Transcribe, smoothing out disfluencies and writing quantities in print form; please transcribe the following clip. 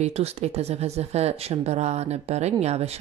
ቤት ውስጥ የተዘፈዘፈ ሽምብራ ነበረኝ፣ የአበሻ።